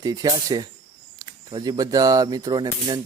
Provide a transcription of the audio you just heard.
થયા છે. તો હજી બધા મિત્રોને વિનંતી.